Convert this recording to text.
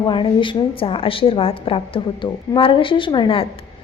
भगवान विष्णूंचा आशीर्वाद प्राप्त होतो. मार्गशीर्ष महिन्यात.